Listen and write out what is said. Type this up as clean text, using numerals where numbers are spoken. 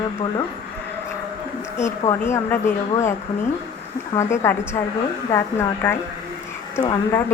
বলো। এরপরেই আমরা বেরোবো এখনই, আমাদের গাড়ি ছাড়বে রাত 9টায়। তো আমরা।